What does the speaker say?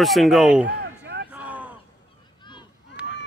First and goal.